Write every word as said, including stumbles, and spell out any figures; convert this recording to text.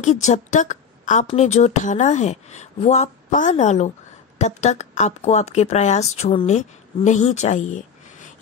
कि जब तक आपने जो ठाना है वो आप पा ना लो, तब तक आपको आपके प्रयास छोड़ने नहीं चाहिए।